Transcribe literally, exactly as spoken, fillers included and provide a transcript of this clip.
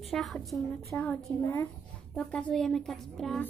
Przechodzimy, przechodzimy. Pokazujemy Kacpra.